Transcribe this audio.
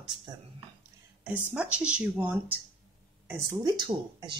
Them. As much as you want, as little as